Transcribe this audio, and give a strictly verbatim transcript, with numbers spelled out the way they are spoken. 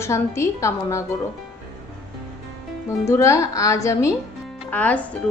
শান্তি কামনা করো। বন্ধুরা, আজ আমি আজ।